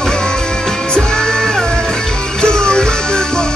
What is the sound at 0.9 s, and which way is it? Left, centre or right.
Music, centre.